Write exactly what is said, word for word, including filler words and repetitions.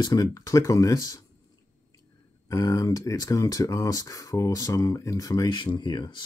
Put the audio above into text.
Just gonna click on this, and it's going to ask for some information here.